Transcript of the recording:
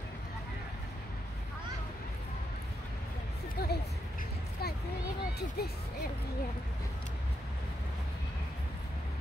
So guys, we're gonna go to this area.